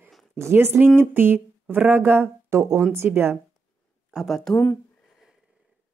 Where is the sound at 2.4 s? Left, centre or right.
Right.